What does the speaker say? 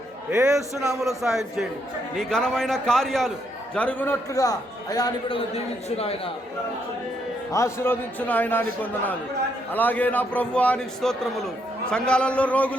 యేసునామములో సహాయం చేయండి. నీ ఘనమైన కార్యాలు జరుగునట్లుగా అయా నీ బిడ్డలు దీవించు నాయన, ఆశీర్వదించు నాయన, నీ కొందనాలు. అలాగే నా ప్రభువా, నీ స్తోత్రములు. సంఘాలలో రోగులు.